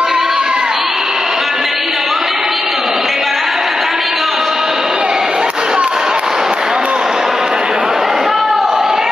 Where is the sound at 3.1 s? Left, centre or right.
Centre.